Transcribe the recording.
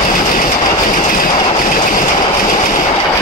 (no speech)